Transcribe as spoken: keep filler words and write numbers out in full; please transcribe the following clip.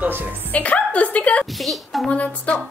トしないです。え、カットしてください。次、友達と。